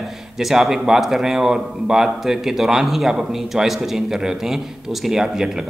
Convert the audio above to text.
जैसे आप एक बात कर रहे हैं और बात के दौरान ही आप अपनी चॉइस को चेंज कर रहे होते हैं, तो उसके लिए आप येट लगा।